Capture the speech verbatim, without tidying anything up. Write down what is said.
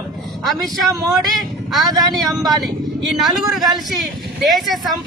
అమిత్ షా, మోడీ, ఆదాని, అంబానీ ఈ నలుగురు కలిసి దేశ సంప.